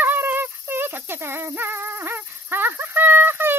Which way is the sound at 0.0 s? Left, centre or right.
Right.